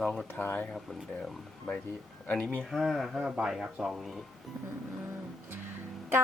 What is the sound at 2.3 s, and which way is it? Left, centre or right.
Speech, centre.